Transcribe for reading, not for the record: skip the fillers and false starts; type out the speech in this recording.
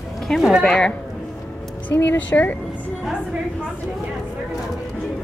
Camo bear. Does he need a shirt? That was a very confident yes. They're gonna.